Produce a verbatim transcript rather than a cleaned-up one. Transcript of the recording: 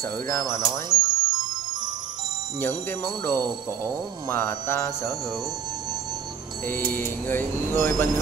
Sự ra mà nói, những cái món đồ cổ mà ta sở hữu thì người người bình.